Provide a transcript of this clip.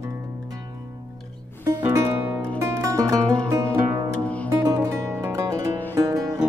(no speech)